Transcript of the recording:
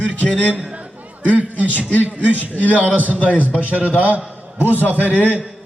Türkiye'nin ilk üç ili arasındayız başarıda. Bu zaferi.